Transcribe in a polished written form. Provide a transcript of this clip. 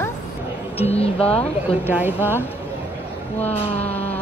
Diva, Godiva. Wow.